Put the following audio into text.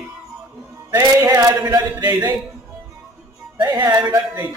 R$ 100 o melhor de 3, hein? R$ 100 o melhor de 3.